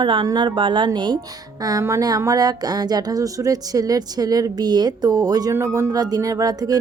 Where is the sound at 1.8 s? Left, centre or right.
Right.